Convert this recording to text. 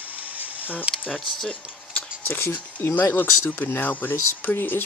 That's it. It's actually, you might look stupid now, but it's pretty.